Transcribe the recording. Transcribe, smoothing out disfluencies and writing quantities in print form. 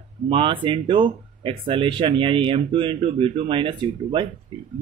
Mass into acceleration, यानी m2 into v2 minus u2 by t।